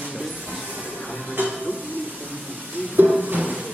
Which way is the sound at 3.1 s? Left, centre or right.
Right.